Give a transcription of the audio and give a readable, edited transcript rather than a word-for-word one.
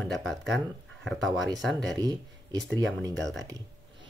Mendapatkan harta warisan dari istri yang meninggal tadi.